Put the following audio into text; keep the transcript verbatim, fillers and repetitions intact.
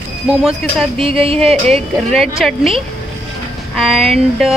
मोमोज़ के साथ दी गई है एक red chutney and.